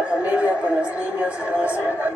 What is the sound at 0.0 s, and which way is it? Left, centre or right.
A woman's voice, right.